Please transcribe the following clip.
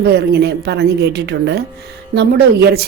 പേർ ഇങ്ങനെ പറഞ്ഞു കേട്ടിട്ടുണ്ട്, നമ്മുടെ ഉയർച്ച.